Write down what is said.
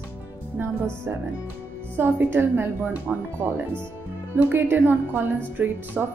Number 7. Sofitel Melbourne on Collins. Located on Collins Street,